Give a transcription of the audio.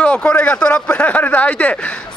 これがトラップ流れた相手。